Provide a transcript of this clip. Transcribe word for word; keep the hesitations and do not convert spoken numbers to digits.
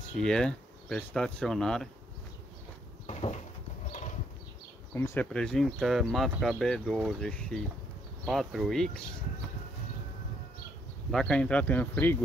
Pe staționar, cum se prezintă matca B douăzeci și patru X. Dacă a intrat în frigo.